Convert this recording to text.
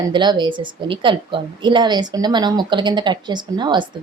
అందులో వేసేసుకుని కలుపుకోవాలి. ఇలా వేసుకుంటే మనం ముక్కల కింద కట్ చేసుకున్నా వస్తుంది.